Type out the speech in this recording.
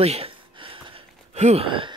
Whew.